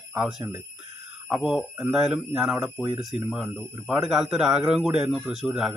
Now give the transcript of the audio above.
ആവശ്യമുണ്ട്. അപ്പോൾ എന്തായാലും ഞാൻ അവിടെ പോയി ഒരു സിനിമ കണ്ടു. ഒരുപാട് കാലത്തെ ഒരു ആഗ്രഹം കൂടിയായിരുന്നു തൃശ്ശൂർ.